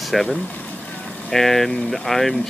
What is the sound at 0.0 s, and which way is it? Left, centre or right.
Speech, centre.